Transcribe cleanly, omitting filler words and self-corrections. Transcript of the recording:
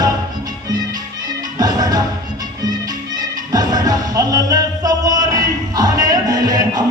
ಅಲ್ಲಲ್ಲೇ ಸವಾರಿ ಆನೆ ಮೇಲೆ.